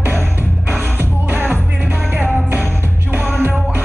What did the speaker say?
School and I'm spitting my guts. You wanna know?